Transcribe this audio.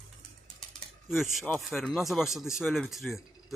3. Aferin. Nasıl başladıysa öyle bitiriyor.